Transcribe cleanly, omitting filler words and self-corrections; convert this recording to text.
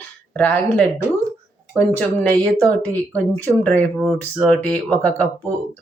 రాగి లడ్డు కొంచెం నెయ్యితోటి, కొంచెం డ్రై ఫ్రూట్స్ తోటి ఒక కప్పు.